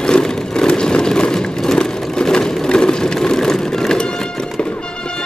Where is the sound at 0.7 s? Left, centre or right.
Left.